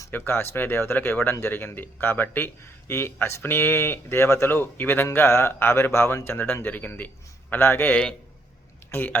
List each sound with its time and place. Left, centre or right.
0.1 s a man's voice: left